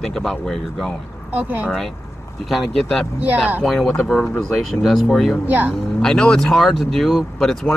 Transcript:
Think about where you're going. Okay. All right? You kind of get that point of what the verbalization does for you? Yeah. I know it's hard to do, but it's one